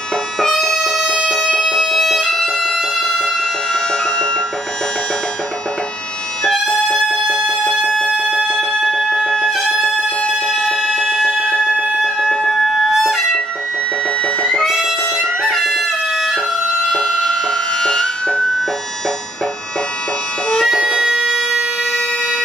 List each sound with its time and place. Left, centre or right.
0.4 s music: centre
6.9 s music: centre
9.5 s music: centre
9.9 s music: centre
14.2 s music: centre
14.7 s music: centre
15.1 s music: centre
20.6 s bagpipes: centre